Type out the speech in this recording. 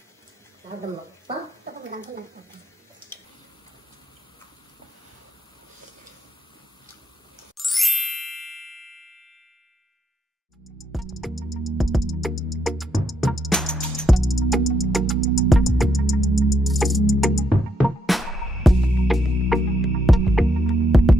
나도 먹을까? 조금 남긴 맛있어.